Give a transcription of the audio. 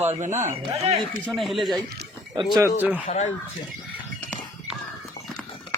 পারবে না, আমি যদি পিছনে হেলে যাই। আচ্ছা আচ্ছা। খাড়াই উঠছে।